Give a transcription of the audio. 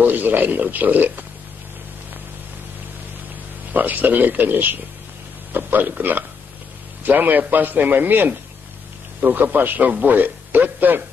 Израненного человека. Остальные, конечно, попали к нам. Самый опасный момент рукопашного боя – это